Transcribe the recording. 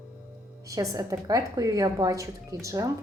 Ще з етикеткою я бачу такий джем.